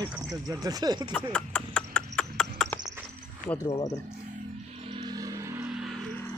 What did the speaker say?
Otro, otro.